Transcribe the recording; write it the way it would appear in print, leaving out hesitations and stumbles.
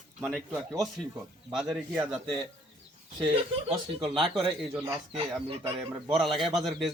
মানে একটু আর কি অশৃঙ্খল, বাজারে গিয়া যাতে সে অশৃঙ্খল না করে এই জন্য আজকে আমি তারে মানে বড়া লাগাই বাজারে।